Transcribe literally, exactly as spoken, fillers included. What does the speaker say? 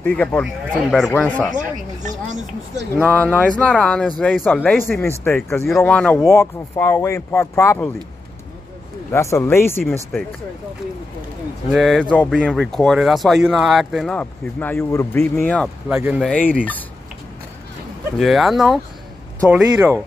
Ticket por sinvergüenza. No, no, it's not an honest mistake. It's a lazy mistake because you don't want to walk from far away and park properly. That's a lazy mistake. Yeah, it's all being recorded. That's why you're not acting up. If not, you would have beat me up like in the eighties. Yeah, I know. Toledo.